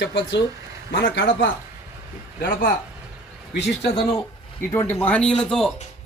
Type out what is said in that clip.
చెప్పచ్చు. మన కడప గడప విశిష్టతను ఇటువంటి మహనీయులతో.